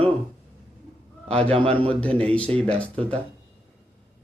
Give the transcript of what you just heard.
আজ আমার মধ্যে নেই সেই ব্যস্ততা।